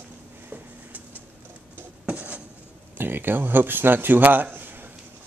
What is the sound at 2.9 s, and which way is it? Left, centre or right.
A man's voice, right.